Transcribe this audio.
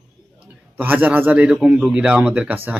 তো হাজার হাজার এরকম রোগীরা আমাদের কাছে।